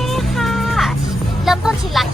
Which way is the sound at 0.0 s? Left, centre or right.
Centre.